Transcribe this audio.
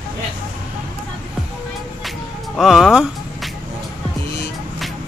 Yes. Ah.